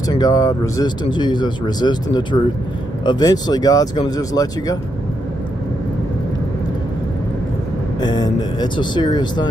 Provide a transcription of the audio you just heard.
God, resisting Jesus, resisting the truth, eventually God's going to just let you go. And it's a serious thing.